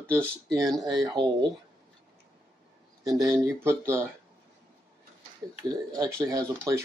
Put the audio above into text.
This in a hole, and then you put the, it actually has a place.